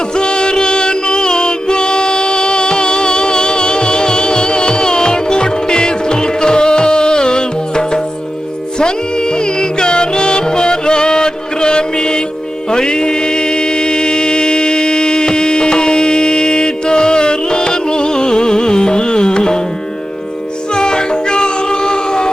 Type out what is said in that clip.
ಸರನು ಗುಟ್ಟಿಸುತ್ತ ಸಂಗರ ಪರಾಕ್ರಮಿ ಐತರನು. ಸಂಗರ.